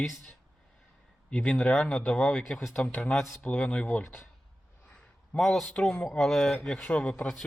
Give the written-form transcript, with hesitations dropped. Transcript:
І він реально давав якихось там 13,5 вольт. Мало струму, але якщо ви працюєте.